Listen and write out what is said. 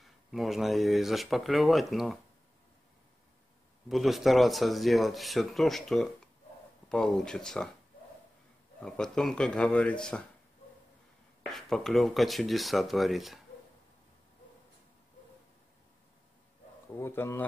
Можно ее и зашпаклевать, но буду стараться сделать все то, что получится. А потом, как говорится, шпаклевка чудеса творит. Вот он.